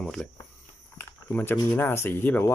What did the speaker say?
หมดเลย คือมันจะมีหน้าสีที่แบบว่า